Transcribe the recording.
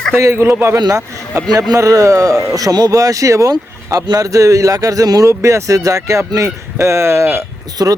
থেকে এগুলো পাবেন না। আপনি আপনার সমবয়সী এবং আপনার যে এলাকার যে মুরব্বী আছে, যাকে আপনি শ্রদ্ধা।